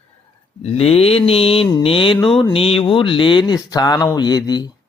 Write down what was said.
లేని నేను నీవు లేని స్థానం ఏది?